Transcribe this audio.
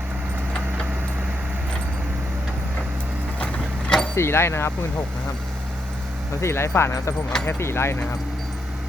4 ไร่นะครับ16,000นะครับ มัน4 ไร่ฝ่านะครับแต่ผมเอาแค่4 ไร่นะครับ